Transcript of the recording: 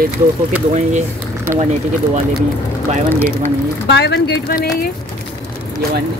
200 के दो हैं ये, इसमें 180 के दो वाले भी हैं। By one get one है ये। By one get one है ये। ये वन।